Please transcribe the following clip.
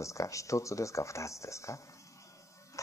ですか？一つですか？二つですか？